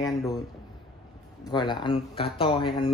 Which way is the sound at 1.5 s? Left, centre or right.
Centre.